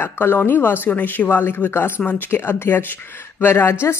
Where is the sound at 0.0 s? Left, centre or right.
Left.